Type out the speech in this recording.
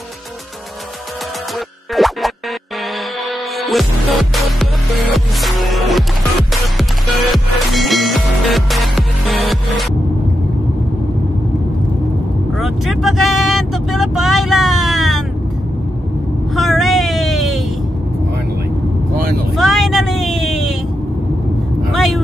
Road trip again to Phillip Island. Hooray! Finally. Finally. Finally! My